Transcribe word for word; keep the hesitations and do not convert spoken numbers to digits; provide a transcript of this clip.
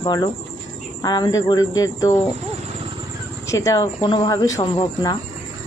বলো? আর আমাদের গরিবদের তো সেটা কোনোভাবেই সম্ভব না।